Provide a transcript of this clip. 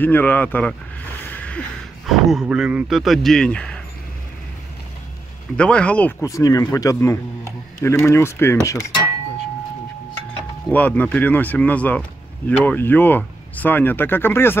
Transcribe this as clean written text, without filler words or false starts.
Генератора. Фух, блин, вот это день. Давай головку снимем хоть одну. Или мы не успеем сейчас. Ладно, переносим на завтра. Йо, Саня, так а компрессор.